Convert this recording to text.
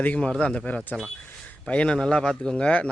அதிகமாக வருதோ அந்த பேரை வச்சிடலாம். பையனை நல்லா பார்த்துக்கோங்க.